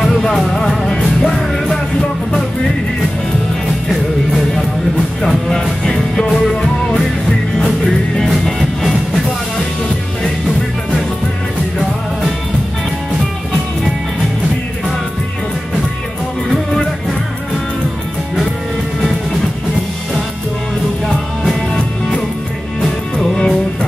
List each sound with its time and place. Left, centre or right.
0.0 s music: centre
5.2 s music: centre
23.1 s music: centre